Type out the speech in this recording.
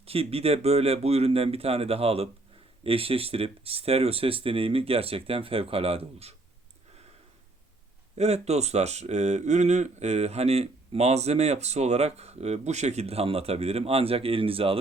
Ki bir de böyle bu üründen bir tane daha alıp eşleştirip stereo ses deneyimi gerçekten fevkalade olur. Evet dostlar, ürünü hani malzeme yapısı olarak bu şekilde anlatabilirim. Ancak elinize alıp